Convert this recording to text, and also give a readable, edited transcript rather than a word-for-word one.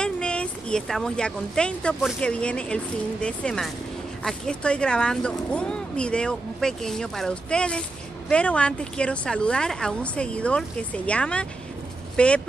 Viernes y estamos ya contentos porque viene el fin de semana. Aquí estoy grabando un video un pequeño para ustedes, pero antes quiero saludar a un seguidor que se llama Pepe.